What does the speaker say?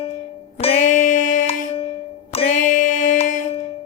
เร เร